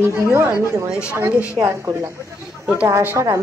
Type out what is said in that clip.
Video আমি তোমাদের সঙ্গে শেয়ার করলাম। এটা আসার আমি।